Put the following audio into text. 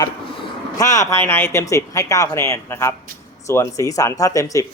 ถ้าภายในเต็ม 10 ให้ 9 คะแนนนะครับ ส่วนสีสันถ้าเต็ม 10